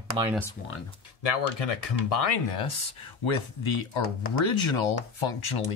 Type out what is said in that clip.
minus 1. Now we're going to combine this with the original functional